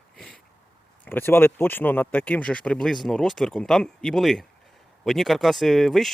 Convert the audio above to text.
Працювали точно над таким же ж приблизно ростверком. Там і були. Одні каркаси вищі.